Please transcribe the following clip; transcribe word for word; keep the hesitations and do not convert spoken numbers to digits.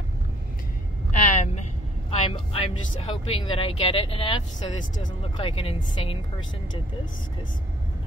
Um, I'm, I'm just hoping that I get it enough so this doesn't look like an insane person did this, 'cause